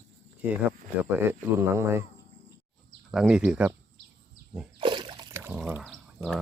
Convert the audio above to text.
โอเคครับ เดี๋ยวไปรุ่นหลังไหม หลังนี้ถือครับ นี่ อ๋อ